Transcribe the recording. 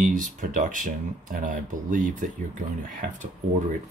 production, and I believe that you're going to have to order it.